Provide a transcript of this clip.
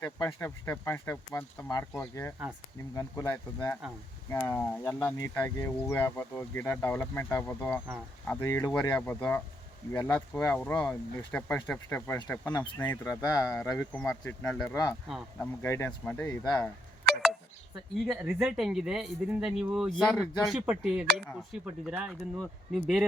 Step by step, step by step ಅಂತ ಮಾಡ್ಕೋಗಿ. ಹಾಂ sir. ನಿಮ್ಗೆ ಅನುಕೂಲ ಆಯ್ತದೆ. ಎಲ್ಲ ನೀಟಾಗಿ ಹೂವು ಆಗ್ಬೋದು, ಗಿಡ ಡೆವಲಪ್ಮೆಂಟ್ ಆಗ್ಬೋದು, ಅದು ಇಳುವರಿ ಆಗ್ಬೋದು, ಇವೆಲ್ಲದಕ್ಕೂ ಅವರು step by step, step by step ನಮ್ಮ ಸ್ನೇಹಿತರಾದ ರವಿಕುಮಾರ್ ಚಿಟ್ನಳ್ಳಿಯವರು ನಮ್ಗೆ ಗೈಡೆನ್ಸ್ ಮಾಡಿ ಇದ ಕೊಟ್ಟಿದ್ದಾರೆ. ಸರ್, ಈಗ ರಿಸಲ್ಟ್ ಹೆಂಗಿದೆ? ಇದರಿಂದ ನೀವು ಏನು ಖುಷಿ ಪಟ್ಟಿದ್ದೀರಾ? ಇದನ್ನು ನೀವು ಬೇರೆ.